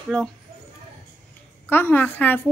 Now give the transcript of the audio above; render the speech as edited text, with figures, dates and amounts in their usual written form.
Luôn. Có hoa khai Phú.